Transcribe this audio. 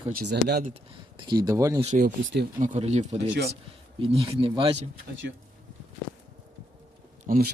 Хоче заглядати. Такий довольний, що я його пустив на королів подивитися. Він їх не бачив. А чо? А ну.